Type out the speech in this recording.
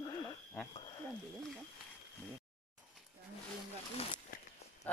Hah?